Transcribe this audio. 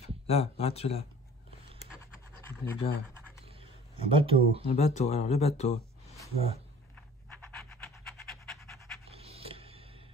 Là, regarde celui-là. Il est déjà... Un bateau. Un bateau, alors le bateau. Là.